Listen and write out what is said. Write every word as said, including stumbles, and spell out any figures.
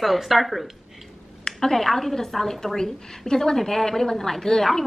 So star fruit. Okay, I'll give it a solid three because it wasn't bad, but it wasn't like good. I don't even